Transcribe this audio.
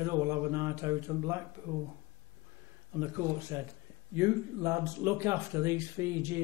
Oh, we'll have a night out in Blackpool. And the coach said, you lads look after these Fijians.